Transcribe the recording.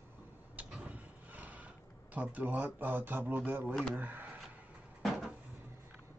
Top load that later.